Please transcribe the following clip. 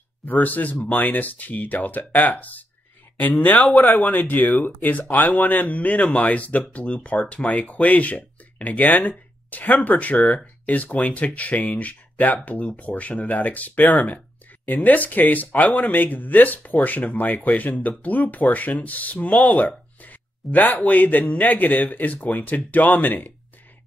versus minus T delta S. And now what I want to do is I want to minimize the blue part to my equation. And again, temperature is going to change that blue portion of that experiment. In this case, I want to make this portion of my equation, the blue portion, smaller. That way the negative is going to dominate.